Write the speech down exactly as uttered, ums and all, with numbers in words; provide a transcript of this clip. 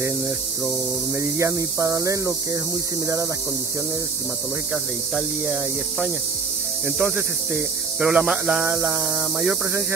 De nuestro meridiano y paralelo, que es muy similar a las condiciones climatológicas de Italia y España. Entonces, este, pero la, la, la mayor presencia